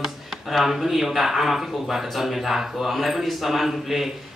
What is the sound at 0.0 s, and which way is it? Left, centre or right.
Speech, centre.